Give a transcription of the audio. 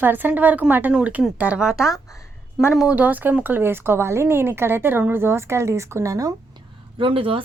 Percent వరకు mutton ఉడికిన తర్వాత మనము దోసకాయ ముక్కలు వేసుకోవాలి. నేను ఇక్కడైతే 2 దోసకాయలు తీసుకున్నాను. 2 దోస.